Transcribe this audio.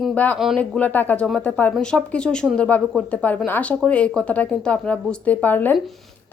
কিংবা অনেকগুলো টাকা জমাতে পারবেন, সব কিছু সুন্দরভাবে করতে পারবেন। আশা করি এই কথাটা কিন্তু আপনারা বুঝতে পারলেন।